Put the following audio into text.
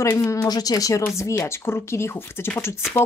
Której możecie się rozwijać. Król kielichów, chcecie poczuć spokój.